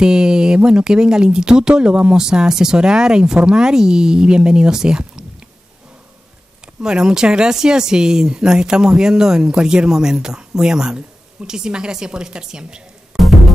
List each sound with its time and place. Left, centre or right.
0.0 s speech: centre
6.6 s speech: centre
13.1 s music: centre